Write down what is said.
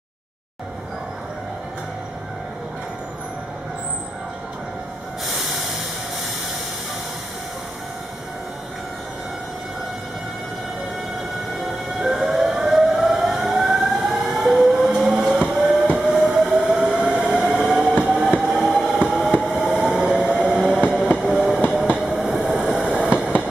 (no speech)